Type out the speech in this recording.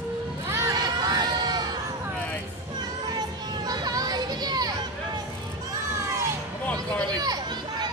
Nice. Come on, Carly, you can do it. Come on, Carly.